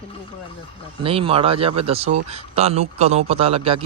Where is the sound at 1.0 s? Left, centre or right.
Centre.